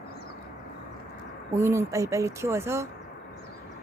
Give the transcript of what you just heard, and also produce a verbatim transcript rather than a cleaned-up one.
오이는 빨리빨리 키워서.